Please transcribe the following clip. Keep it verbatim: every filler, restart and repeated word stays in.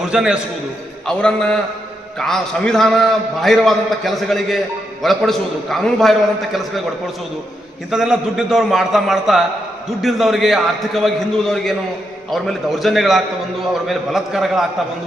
ದೌರ್ಜನ್ಯ ಎಸಗುವುದು, ಅವರನ್ನು ಕಾ ಸಂವಿಧಾನ ಬಾಹಿರವಾದಂಥ ಕೆಲಸಗಳಿಗೆ ಒಳಪಡಿಸುವುದು, ಕಾನೂನು ಬಾಹಿರವಾದಂಥ ಕೆಲಸಗಳಿಗೆ ಒಳಪಡಿಸುವುದು, ಇಂಥದ್ದೆಲ್ಲ ದುಡ್ಡಿದ್ದವ್ರು ಮಾಡ್ತಾ ಮಾಡ್ತಾ ದುಡ್ಡಿಲ್ದವರಿಗೆ, ಆರ್ಥಿಕವಾಗಿ ಹಿಂದುಳಿದವ್ರಿಗೇನು ಅವ್ರ ಮೇಲೆ ದೌರ್ಜನ್ಯಗಳಾಗ್ತಾ ಬಂದು, ಅವ್ರ ಮೇಲೆ ಬಲಾತ್ಕಾರಗಳಾಗ್ತಾ ಬಂದು.